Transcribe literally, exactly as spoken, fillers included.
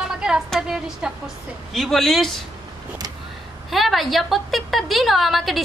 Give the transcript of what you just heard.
আমাকে রাস্তায় পেয়ে ডিস্টার্ব করছে। কি বলিস? হ্যাঁ ভাইয়া, প্রত্যেকটা দিন ও আমাকে।